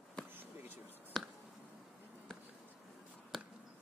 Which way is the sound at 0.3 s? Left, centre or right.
Right.